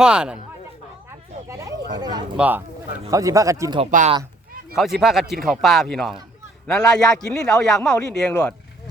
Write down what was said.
พ่อนั่น บ่เขาสิพากันกินข้าวปลาเขาสิพากันกินข้าวปลาพี่น้องนั่นล่ะอยากกินลิ้นเอาอยากเมาลิ้นเองโลด